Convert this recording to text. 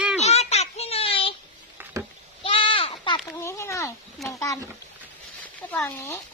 ย่าตัดให้หน่อย ย่าตัดตรงนี้ให้หน่อย เหมือนกัน ก็แบบนี้